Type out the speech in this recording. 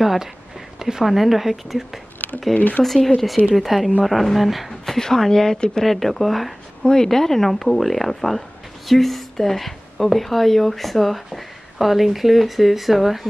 God, det är fan ändå högt upp. Okej, vi får se hur det ser ut här imorgon, men fy fan, jag är typ rädd att gå här. Oj, där är någon pool i alla fall. Just det, och vi har ju också all inclusive, så.